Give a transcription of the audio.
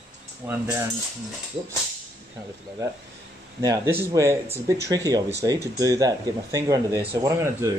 One down, oops, can't lift it like that. Now, this is where it's a bit tricky, obviously, to do that, to get my finger under there. So what I'm going to do